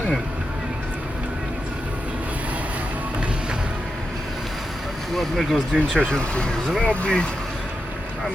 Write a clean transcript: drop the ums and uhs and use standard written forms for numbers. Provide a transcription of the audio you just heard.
Ładnego zdjęcia się tu nie zrobi. A